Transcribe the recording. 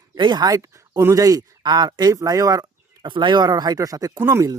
এই হাইট অনুযায়ী আর এই ফ্লাইওভারের হাইটের সাথে কোনো মিল।